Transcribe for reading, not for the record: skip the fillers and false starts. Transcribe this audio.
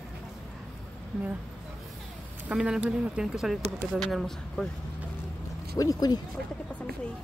Mira. Camina al frente, no tienes que salir tú porque estás bien hermosa. Corre. Uy, uy. Ahorita que pasemos ahí.